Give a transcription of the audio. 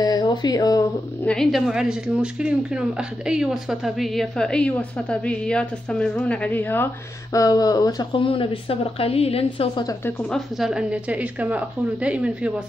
عند معالجة المشكل يمكنهم أخذ أي وصفة طبيعية، فأي وصفة طبيعية تستمرون عليها وتقومون بالصبر قليلا سوف تعطيكم أفضل النتائج كما أقول دائما في.